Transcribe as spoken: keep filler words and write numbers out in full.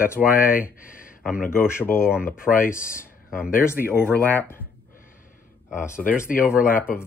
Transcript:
That's why I'm negotiable on the price. Um, there's the overlap. Uh, so there's the overlap of